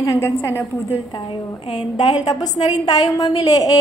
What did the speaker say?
Hanggang sa nabudol tayo. And dahil tapos na rin tayong mamili,